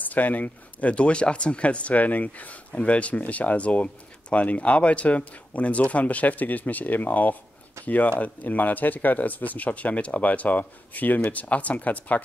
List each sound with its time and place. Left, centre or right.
0.0 s speech: left